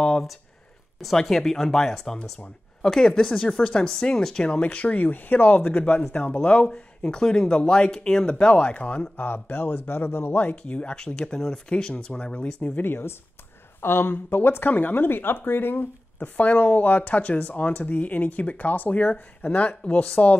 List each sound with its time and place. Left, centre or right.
1.1 s speech: centre
4.5 s speech: left
10.5 s speech: left
12.7 s speech: left
16.3 s speech: left